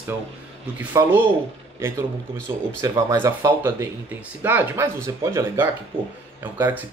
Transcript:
Do que falou, e aí todo mundo começou a observar mais a falta de intensidade, mas você pode alegar que, pô, é um cara que se